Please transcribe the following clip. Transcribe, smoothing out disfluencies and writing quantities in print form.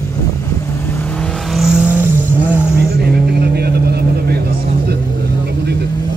ඊළඟ ඉවෙන්ට් එකට අපි යන්න බලාපොරොත්තු අපේ ලසන්ත ප්‍රමුදිත.